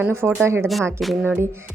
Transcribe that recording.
ನಾನು ಫೋಟೋ ಹಿಡಿದು ಹಾಕಿದ್ದೀನಿ ನೋಡಿ.